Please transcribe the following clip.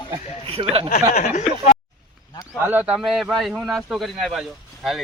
હાલો, તમે ભાઈ હું નાસ્તો કરીને આવ્યા છો? ખાલી.